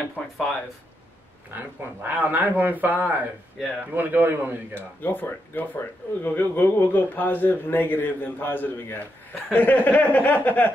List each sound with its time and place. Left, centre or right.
1.5 s a man's voice: right
4.7 s speech: left